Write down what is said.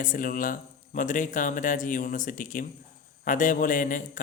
ുള്ള മധുരൈ കാമരാജ് യൂണിവേഴ്സിറ്റിക്കും അതേപോലെ തന്നെ.